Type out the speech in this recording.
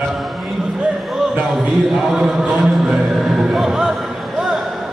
Dalvi, Álvaro, Antônio André.